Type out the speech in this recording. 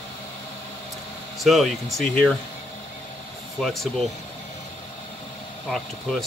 So you can see here, flexible octopus.